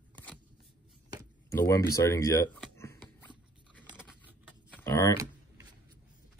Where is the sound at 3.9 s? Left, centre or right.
Centre.